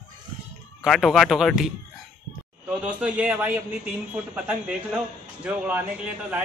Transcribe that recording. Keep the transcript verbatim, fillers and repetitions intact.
काटो काटो काटो। तो दोस्तों ये है भाई अपनी तीन फुट पतंग, देख लो जो उड़ाने के लिए तो लाए।